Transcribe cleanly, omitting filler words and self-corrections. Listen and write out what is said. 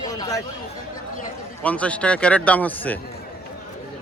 50 টাকা ক্যারেট দাম হচ্ছে।